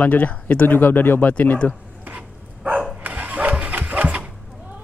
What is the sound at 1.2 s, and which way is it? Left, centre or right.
Speech, left.